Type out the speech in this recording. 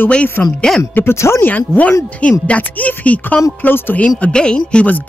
Away from them. The Plutonian warned him that if he come close to him again, he was